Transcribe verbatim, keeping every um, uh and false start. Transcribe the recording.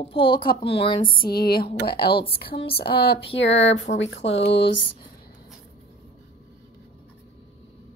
We'll pull a couple more and see what else comes up here before we close.